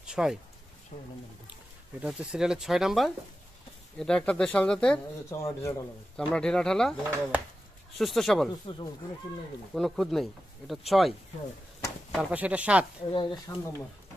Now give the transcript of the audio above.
6। এটা হচ্ছে সিরিয়ালের 6 নাম্বার। এটা একটা দেশাল জাতের, চামড়া ঢিলা ঢালা, সুস্থ সবল, কোনো খুঁত নেই। এটা 6। তার পাশে এটা 7। এটা 7 নম্বর।